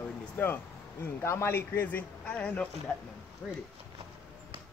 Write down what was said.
Win this, no. 'Cause Malik crazy. I don't know that, man. Ready.